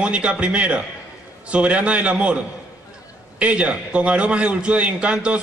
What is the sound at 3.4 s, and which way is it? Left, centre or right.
A man's voice, centre.